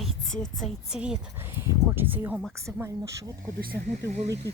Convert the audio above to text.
Цей цвіт. Хочеться його максимально швидко досягнути у великій.